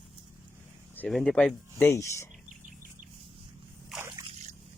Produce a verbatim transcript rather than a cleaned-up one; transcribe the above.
seventy-five days.